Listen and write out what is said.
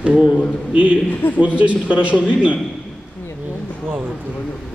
Вот. И вот здесь вот хорошо видно. Нет, он плавает.